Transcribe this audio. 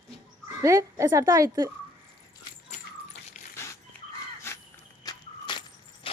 താഴ്ത്ത്.